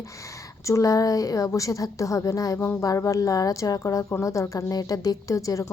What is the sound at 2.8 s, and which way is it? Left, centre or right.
A woman's voice, left.